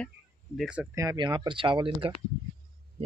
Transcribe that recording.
देख सकते हैं आप यहाँ पर चावल इनका।